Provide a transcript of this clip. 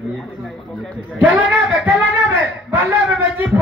Kellanaɓe, kellanaɓe, balleɓe ɓe jippo.